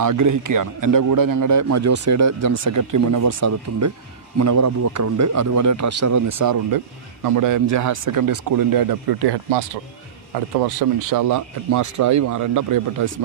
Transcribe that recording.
ആഗ്രഹിക്കുകയാണ്. എന്റെ കൂടെ ഞങ്ങളുടെ മജോസയുടെ ജനറൽ സെക്രട്ടറി മുനവർ സാദത്തുണ്ട്, മുനവർ അബൂബക്കറുണ്ട്, അതുപോലെ ട്രഷറർ നിസാറുണ്ട്, നമ്മുടെ MJ higher secondary സ്കൂളിന്റെ deputy head master, അടുത്ത വർഷം ഇൻഷാല്ല ഹെഡ് മാസ്റ്ററായി മാറേണ്ട പ്രിയപ്പെട്ട.